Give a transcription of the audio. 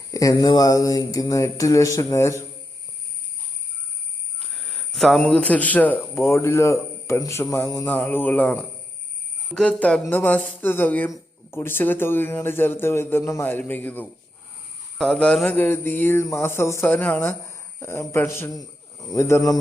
എന്ന് വാങ്ങിക്കുന്ന 8 ലക്ഷം പേർ സാമൂഹ്യ സുരക്ഷ ബോർഡിലോ പെൻഷൻ വാങ്ങുന്ന ആളുകളാണ്. ഇവർക്ക് തന്ന മാസത്തെ തുകയും കുടിശ്ശിക തുകയും കൂടെ ചേർത്ത് വിതരണം ആരംഭിക്കുന്നു. സാധാരണഗതിയിൽ മാസാവസാനമാണ് പെൻഷൻ വിതരണം.